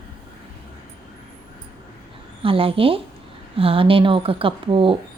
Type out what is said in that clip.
అలాగే నేను ఒక కప్పు.